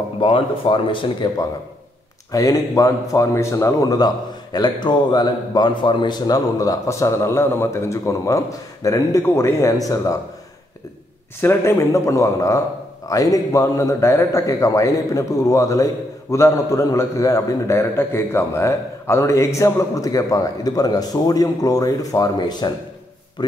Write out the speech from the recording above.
Bond formation கேட்பாங்க. Ionic bond ஃபார்மேஷனாலும் ஒன்று தான், எலக்ட்ரோவேலண்ட் பாண்ட் ஃபார்மேஷனாலும் ஒன்று தான். ஃபர்ஸ்ட் அதை நல்லா நம்ம தெரிஞ்சுக்கணுமா. இந்த ரெண்டுக்கும் ஒரே ஆன்சர் தான். சில டைம் என்ன பண்ணுவாங்கன்னா, அயனிக் பாண்ட் வந்து டைரெக்டாக கேட்காம, அயனிக் பிணைப்பு உருவாதலை உதாரணத்துடன் விளக்குக அப்படின்னு டைரெக்டாக கேட்காம அதனுடைய எக்ஸாம்பிளை கொடுத்து கேட்பாங்க. இது பாருங்க, sodium chloride formation.